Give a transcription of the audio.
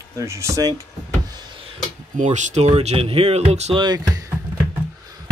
There's your sink. More storage in here, it looks like.